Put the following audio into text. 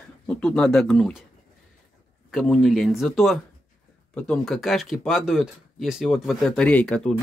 Ну, тут надо гнуть. Кому не лень. Зато потом какашки падают. Если вот эта рейка тут.